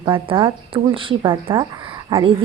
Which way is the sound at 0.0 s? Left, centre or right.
Right.